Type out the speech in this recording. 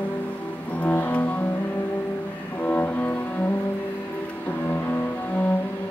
(no speech)